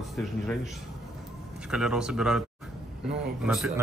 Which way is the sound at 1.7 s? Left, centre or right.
Centre.